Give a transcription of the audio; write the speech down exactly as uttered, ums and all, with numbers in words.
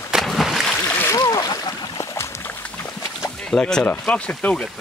Läks ära. Kakskümmend tõuget.